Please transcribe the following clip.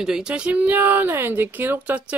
2010년에 이제 기록 자체.